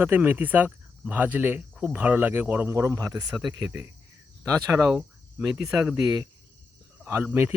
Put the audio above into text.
সাথে মেথি শাক ভাজলে খুব ভালো লাগে গরম গরম ভাতের সাথে খেতে। তাছাড়াও মেথি শাক দিয়ে মেথি।